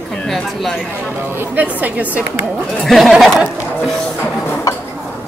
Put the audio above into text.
Compared to like. Let's take a sip more.